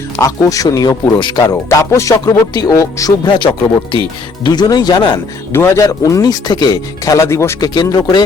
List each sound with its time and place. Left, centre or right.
0.2 s speech: left
1.4 s music: left
2.2 s speech: left
3.2 s speech: left
4.4 s speech: left
5.5 s music: left
5.8 s speech: left
6.5 s speech: left
7.0 s music: left
7.6 s speech: left